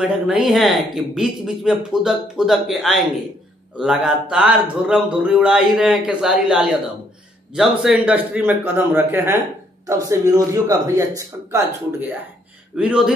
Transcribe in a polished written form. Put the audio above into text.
मेढक नहीं है कि बीच बीच में फुदक फुदक के आएंगे। लगातार धुर्रम धुर्री उड़ा ही रहे हैं खेसारी लाल यादव। जब से इंडस्ट्री में कदम रखे हैं तब से विरोधियों का भैया छक्का छूट गया है। विरोधी।